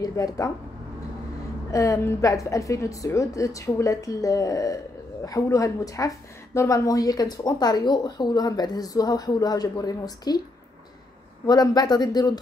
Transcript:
البارده. من بعد في 2009 حولوها المتحف. Normalement هي كانت في اونتاريو وحولوها من بعد، هزوها وحولوها وجابوا ريموسكي. Voilà، من بعد غادي نديرو.